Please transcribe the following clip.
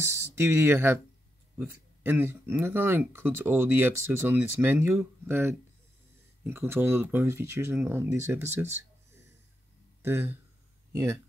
This DVD I have with, and not only includes all the episodes on this menu, but includes all of the bonus features on these episodes. Yeah.